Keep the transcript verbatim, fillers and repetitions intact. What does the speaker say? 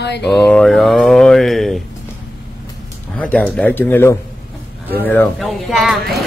Ôi ơi. Đó, trời, để chân đây luôn. Chân đây luôn. Cha.